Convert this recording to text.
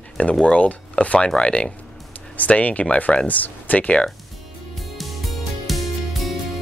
in the world of fine writing. Stay inky, my friends. Take care.